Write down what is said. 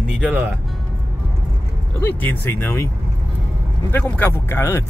Olha lá. Eu não entendo isso aí não, hein? Não tem como cavucar antes.